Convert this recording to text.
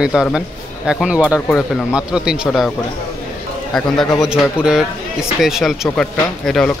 নিতে পারবেন। এখনই অর্ডার করে ফেলুন, মাত্র 300 টাকা করে। এখন দেখাবো জয়পুরের স্পেশাল চোকারটা। এটা হলো।